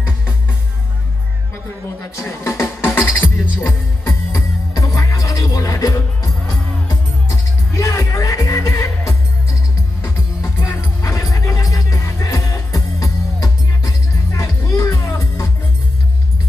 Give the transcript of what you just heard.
I'm talking about a tree. Stay tuned. The fire on the wall of them. Yeah, you ready again? Well, I'm going to do that. Pull up.